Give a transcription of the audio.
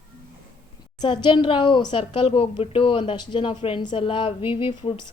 ಸಜ್ಜನ್ ರಾವ್ ಸರ್ಕಲ್ಗೆ ಹೋಗ್ಬಿಟ್ಟು ಒಂದಷ್ಟು ಜನ ಫ್ರೆಂಡ್ಸ್ ಎಲ್ಲ VV foods.